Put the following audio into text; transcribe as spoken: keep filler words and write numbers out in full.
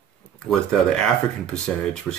With uh, the African percentage, which